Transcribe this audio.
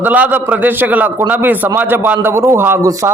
ಮೊದಲಾದ ಪ್ರದೇಶಗಳ ಕುಣಬಿ ಸಮಾಜ ಬಾಂಧವರು ಹಾಗೂ.